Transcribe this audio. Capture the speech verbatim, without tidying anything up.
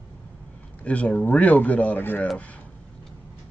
Is a real good autograph.